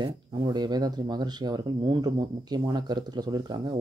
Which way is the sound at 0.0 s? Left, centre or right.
Centre.